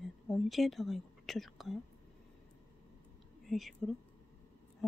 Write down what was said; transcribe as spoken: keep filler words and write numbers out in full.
엄지에다가 이거 붙여줄까요? 이런 식으로.